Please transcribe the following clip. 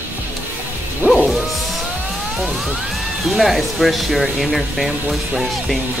Rules. Oh, do not express your inner fanboy slash fangirl.